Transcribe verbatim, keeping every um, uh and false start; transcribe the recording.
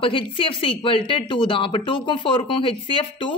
அப்போ HCF equal to two தான். அப்போ டூக்கும் ஃபோருக்கும் ஹெச்சிஎஃப் டூ.